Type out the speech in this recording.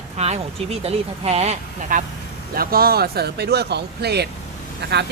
ท้ายของ Givi อิตาลีแท้ๆนะครับ แล้วก็เสริมไปด้วยของเพลทนะครับ